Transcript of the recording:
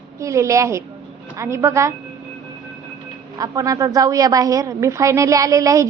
केलेले आहेत. आणि बघा, आपण आता जाऊया बाहेर. मी फायनली आलेले आहे.